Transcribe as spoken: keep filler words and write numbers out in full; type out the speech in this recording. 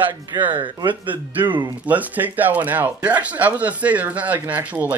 Grr with the Doom. Let's take that one out. There actually, I was gonna say there was not like an actual like